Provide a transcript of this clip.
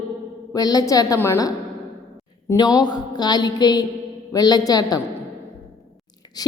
വെള്ളച്ചാട്ടമാണ് നോഹ് കാലിക്കൈ വെള്ളച്ചാട്ടം.